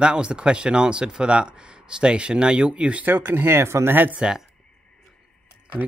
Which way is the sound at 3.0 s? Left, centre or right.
Right.